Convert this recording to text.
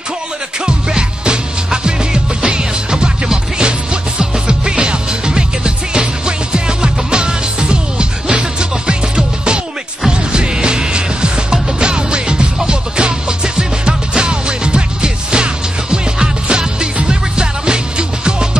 Call it a comeback. I've been here for years. I'm rocking my pants, put suckers in fear, making the tears rain down like a monsoon. Listen to the bass go boom, explosion, overpowering over the competition. I'm towering, wrecking shop. When I drop these lyrics that'll make you call.